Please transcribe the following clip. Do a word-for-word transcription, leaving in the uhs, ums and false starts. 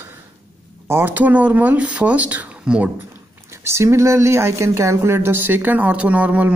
Orthonormal first mode. Similarly, I can calculate the second orthonormal.